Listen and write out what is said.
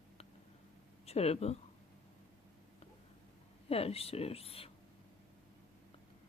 Çorabı yerleştiriyoruz.